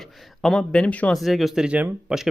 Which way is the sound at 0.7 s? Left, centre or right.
Centre.